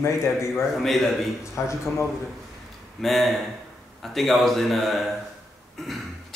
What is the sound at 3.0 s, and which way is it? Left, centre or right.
Speech, centre.